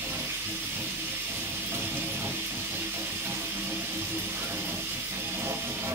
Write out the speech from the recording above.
(no speech)